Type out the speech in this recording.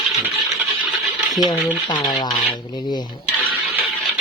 เคี่ยวให้น้ำตาลละลายไปเรื่อยๆครับ